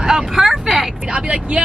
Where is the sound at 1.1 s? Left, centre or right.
Right.